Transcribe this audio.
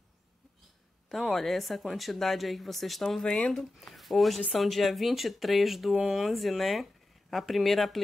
Então, olha, essa quantidade aí que vocês estão vendo. Hoje são dia 23 do 11, né? A primeira aplicação.